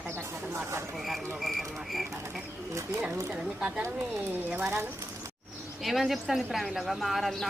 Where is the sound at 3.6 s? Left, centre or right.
Centre.